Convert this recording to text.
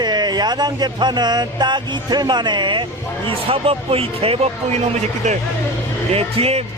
야당 재판은 딱 이틀 만에 이 사법부, 이 개법부 이놈의 새끼들, 예, 뒤에.